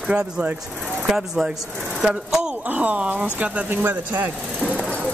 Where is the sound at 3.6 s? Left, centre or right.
Right.